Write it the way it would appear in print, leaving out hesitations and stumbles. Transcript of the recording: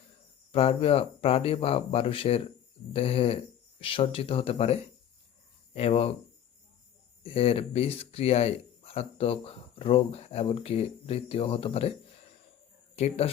প্রাণী বা মানুষের দেহে সঞ্চিত হতে পারে এবং এর বিষক্রিয়ায় মারাত্মক রোগ, এমনকি মৃত্যুও হতে পারে। কীটনাশক।